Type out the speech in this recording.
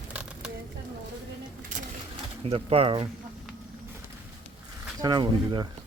ದಪ್ಪ ಚೆನ್ನಾಗಿ ಬಂದಿದೆ.